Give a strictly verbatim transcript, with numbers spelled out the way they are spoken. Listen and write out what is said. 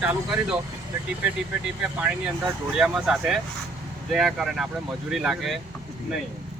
ચાલુ કરી દો એટલે ટીપે ટીપે ટીપે પાણીની અંદર ઢોળિયામાં સાથે જયા કરે ને આપણે મજૂરી લાગે નહીં.